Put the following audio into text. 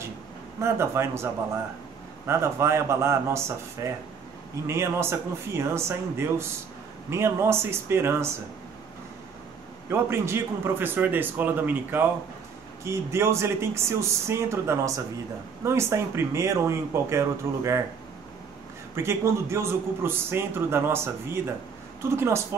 Nada vai nos abalar, nada vai abalar a nossa fé e nem a nossa confiança em Deus, nem a nossa esperança. Eu aprendi com um professor da escola dominical que Deus ele tem que ser o centro da nossa vida, não está em primeiro ou em qualquer outro lugar. Porque quando Deus ocupa o centro da nossa vida, tudo que nós